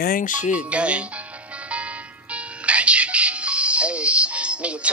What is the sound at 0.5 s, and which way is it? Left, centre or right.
Speech, right.